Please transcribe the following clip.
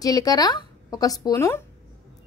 జీలకర్ర 1 స్పూను.